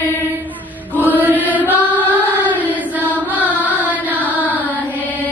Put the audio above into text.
कुर्बान ज़माना है।